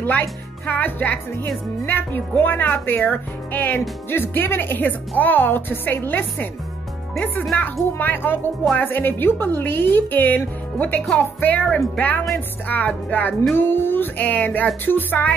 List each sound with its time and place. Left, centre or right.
0.0 s a woman's voice: left
8.0 s a woman's voice: left